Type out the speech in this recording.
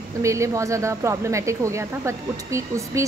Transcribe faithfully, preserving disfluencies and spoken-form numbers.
तो मेरे लिए बहुत ज़्यादा प्रॉब्लमेटिक हो गया था। बट उस भी उस बीच।